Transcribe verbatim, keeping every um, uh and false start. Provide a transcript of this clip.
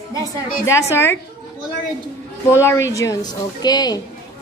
Desert. Desert. Polar region. Polar regions. Okay.